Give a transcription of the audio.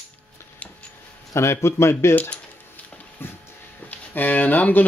And I put my bit, and I'm gonna